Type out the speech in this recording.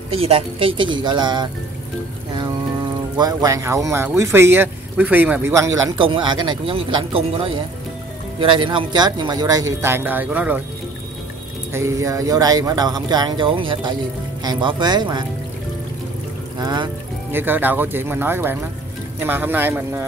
Cái gì ta, cái gì gọi là hoàng hậu mà quý phi á, quý phi mà bị quăng vô lãnh cung á. À, cái này cũng giống như cái lãnh cung của nó vậy á. Vô đây thì nó không chết, nhưng mà vô đây thì tàn đời của nó rồi. Thì vô đây bắt đầu không cho ăn cho uống gì hết, tại vì hàng bỏ phế mà. Đó, như cái đầu câu chuyện mình nói các bạn đó. Nhưng mà hôm nay mình.